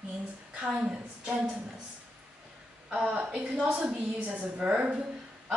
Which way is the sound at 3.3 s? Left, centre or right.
Right.